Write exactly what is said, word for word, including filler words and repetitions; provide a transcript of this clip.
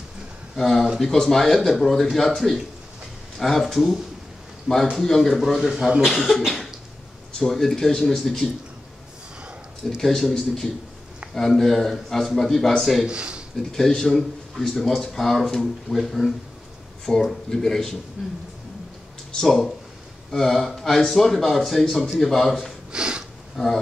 Uh, because my elder brother, he had three. I have two. My two younger brothers have no kids yet. So education is the key. Education is the key. And uh, as Madiba said, education is the most powerful weapon for liberation. So uh, I thought about saying something about. Uh,